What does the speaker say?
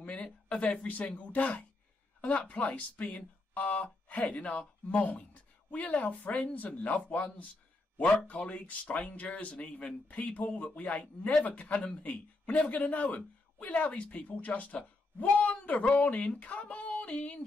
Minute of every single day. And that place being our head, in our mind. We allow friends and loved ones, work colleagues, strangers, and even people that we ain't never gonna meet. We're never gonna know them. We allow these people just to wander on in, come on in.